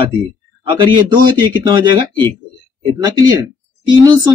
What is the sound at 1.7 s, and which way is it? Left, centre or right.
Speech, centre.